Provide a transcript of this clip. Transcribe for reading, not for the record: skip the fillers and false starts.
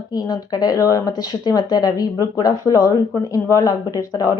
ಇನ್ನೊಂದು ಕಡೆ ಮತ್ತು ಶ್ರುತಿ ಮತ್ತು ರವಿ ಇಬ್ಬರು ಕೂಡ ಫುಲ್ ಅವ್ರು ಕೂಡ ಇನ್ವಾಲ್ವ್ ಆಗಿಬಿಟ್ಟಿರ್ತಾರೆ. ಅವರು.